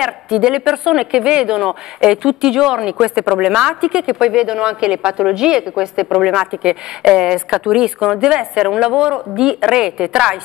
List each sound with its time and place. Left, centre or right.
0.0 s a woman's voice: right
0.7 s speech: centre
1.1 s a woman's voice: right
6.0 s speech: centre
6.6 s a woman's voice: right